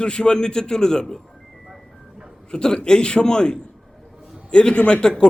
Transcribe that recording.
সীমার নিচে চলে যাবে। সুতরাং এই সময় এরকম একটা।